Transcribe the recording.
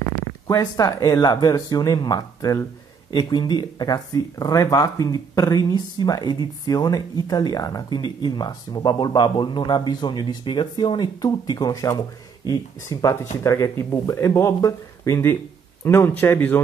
Questa è la versione Mattel e quindi, ragazzi, Reva, quindi primissima edizione italiana, quindi il massimo. Bubble Bobble non ha bisogno di spiegazioni, tutti conosciamo i simpatici draghetti Bub e Bob, quindi non c'è bisogno.